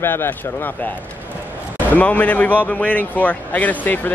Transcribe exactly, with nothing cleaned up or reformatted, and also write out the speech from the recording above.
Bad Batch shuttle, not bad. The moment that we've all been waiting for. I gotta stay for this.